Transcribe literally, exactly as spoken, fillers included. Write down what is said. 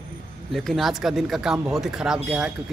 लेकिन आज का दिन का काम बहुत ही ख़राब गया है, क्योंकि।